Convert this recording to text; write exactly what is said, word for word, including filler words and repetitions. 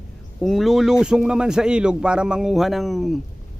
Kung lulusong naman sa ilog para manguha ng